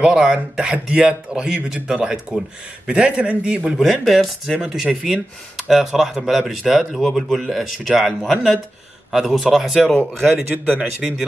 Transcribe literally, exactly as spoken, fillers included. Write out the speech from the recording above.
عبارة عن تحديات رهيبة جدا راح تكون. بداية عندي بلبلين burst زي ما أنتم شايفين، آه صراحة بلابل جداد، اللي هو بلبل الشجاع المهند. هذا هو صراحة سعره غالي جدا، عشرين دينار.